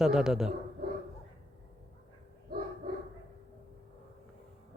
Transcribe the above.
Да-да-да.